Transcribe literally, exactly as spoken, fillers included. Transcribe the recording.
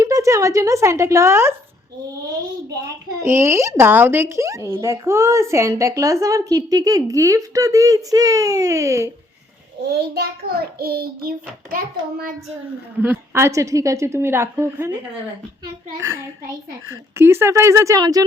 Gift আছে আমার জন্য সান্টা ক্লজ? এই দেখো। এই দাও দেখি। এই দেখো, সান্টা ক্লজ আমার কিট্টিকে গিফটও দিয়েছে। এই দেখো, এই গিফটটা তোমার জন্য। আচ্ছা ঠিক আছে, তুমি রাখো ওখানে। একটা সারপ্রাইজ আছে। কি সারপ্রাইজ আছে আমার জন্য?